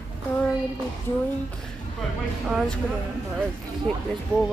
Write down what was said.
Now what I'm gonna be doing, I'm just gonna like kick this ball.